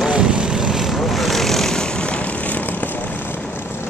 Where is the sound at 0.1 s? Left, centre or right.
Right; by 2.9 s left.